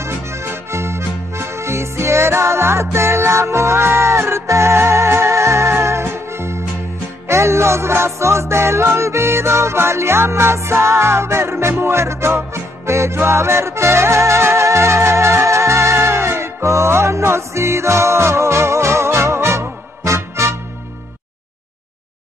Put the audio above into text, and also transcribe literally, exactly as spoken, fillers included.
Quisiera darte la muerte en los brazos del olvido, valía más haberme muerto que yo haberte conocido.